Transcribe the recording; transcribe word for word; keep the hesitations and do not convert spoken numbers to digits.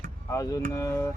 अजून.